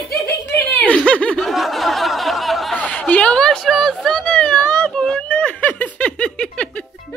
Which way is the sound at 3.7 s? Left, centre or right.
Centre.